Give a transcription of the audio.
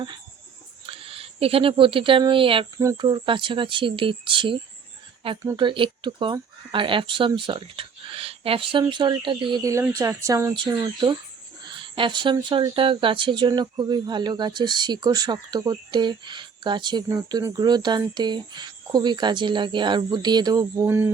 এখানে প্রতিটা আমি এক মুঠোর কাছাকাছি দিচ্ছি, এক মুঠোর একটু কম। আর এপসম সল্টটা দিয়ে দিলাম 4 চামচের মতো। এপসম সল্টটা গাছের জন্য খুবই ভালো, গাছের শিকড় শক্ত করতে, গাছের নতুন গ্রোথ আনতে খুবই কাজে লাগে। আর দিয়ে দেবো বোন।